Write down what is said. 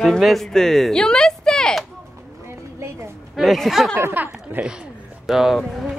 She missed it. You missed it. Later. So.